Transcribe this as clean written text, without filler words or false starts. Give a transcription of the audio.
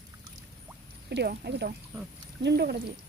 കിട്ടിയോ? അത് കിട്ടോ? ഇനിയുണ്ടോ കടത്തിൽ?